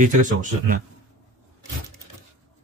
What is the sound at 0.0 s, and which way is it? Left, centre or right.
Speech, centre.